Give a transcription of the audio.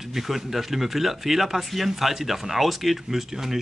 Mir könnten da schlimme Fehler passieren. Falls ihr davon ausgeht, müsst ihr nicht.